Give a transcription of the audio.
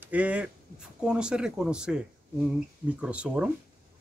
Kon nos ta rekonosé un microsorum?